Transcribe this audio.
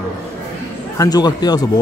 한 조각 떼어서 먹어.